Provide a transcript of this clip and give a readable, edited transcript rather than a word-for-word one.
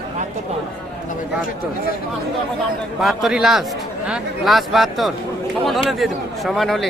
72, 72ই last? হ্যাঁ। Last 72। সমান হলে দিয়ে দেবো। সমান হলে।